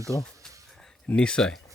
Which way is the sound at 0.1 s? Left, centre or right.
Left.